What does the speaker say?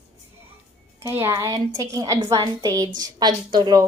Kaya, I am taking advantage pag tulog.